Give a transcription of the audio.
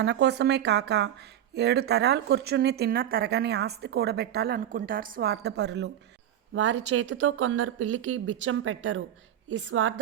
తన కోసమే కాక 7 తరాలు కూర్చుని తిన్నా తరగని ఆస్తి కూడబెట్టాలనుకుంటారు స్వార్థపరులు. వారి చేతితో కొందరు పిల్లికి బిచ్చం పెట్టరు. ఈ స్వార్థ.